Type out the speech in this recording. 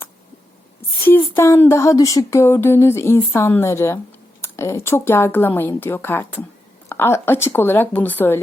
Sizden daha düşük gördüğünüz insanları çok yargılamayın diyor kartım. Açık olarak bunu söylüyor.